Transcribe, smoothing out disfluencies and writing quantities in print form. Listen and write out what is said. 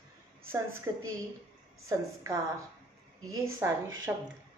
संस्कृति, संस्कार, ये सारे शब्द।